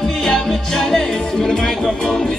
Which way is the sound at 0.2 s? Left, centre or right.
Centre.